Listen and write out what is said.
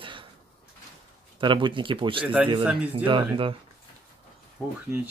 Это работники почты сделали. Это они сами сделали? Да. Ух, ничего.